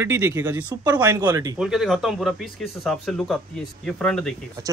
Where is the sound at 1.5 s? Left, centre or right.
Centre.